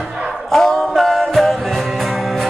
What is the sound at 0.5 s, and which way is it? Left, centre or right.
Music, centre.